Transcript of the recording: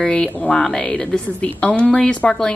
Limeade. This is the only sparkling